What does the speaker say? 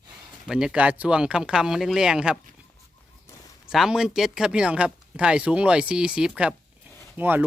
บรรยากาศช่วงค่ำๆแรงๆครับ37,000ครับพี่น้องครับถ่ายสูง140ครับ งัว